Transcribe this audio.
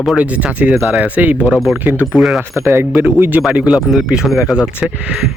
বরাবর এই যে চাচি যে দাঁড়ায় আছে, এই বরাবর কিন্তু পুরো রাস্তাটা একবার ওই যে বাড়িগুলো আপনাদের পিছনে দেখা যাচ্ছে,